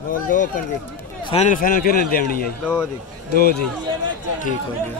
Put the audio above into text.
2.25। Final final कितने देनी है? 2 दी। 2 दी, ठीक हो गया।